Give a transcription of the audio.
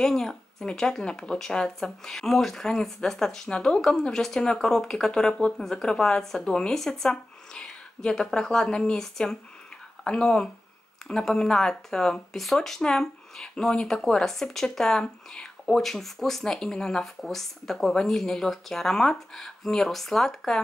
Печенье замечательно получается. Может храниться достаточно долго в жестяной коробке, которая плотно закрывается, до месяца, где-то в прохладном месте. Оно напоминает песочное, но не такое рассыпчатое. Очень вкусное именно на вкус. Такой ванильный легкий аромат, в меру сладкое.